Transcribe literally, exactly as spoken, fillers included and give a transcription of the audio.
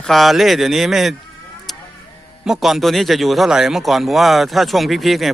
คาเล่เดี๋ยวนี้ไม่ เมื่อก่อนตัวนี้จะอยู่เท่าไหร่ เมื่อก่อนผมว่าถ้าช่วงพีคๆเนี่ย